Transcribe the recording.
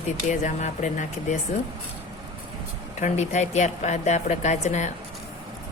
તે જ આમાં આપણે નાખી દઈશું. ઠંડી થાય ત્યારબાદ આપણે કાચના.